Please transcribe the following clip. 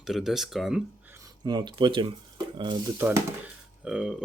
3D-скан. От, потім деталь.